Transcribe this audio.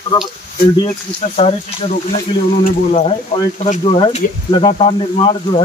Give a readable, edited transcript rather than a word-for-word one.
तरफ LDH से सारी चीजें रोकने के लिए उन्होंने बोला है और एक तरफ जो है लगातार निर्माण जो है।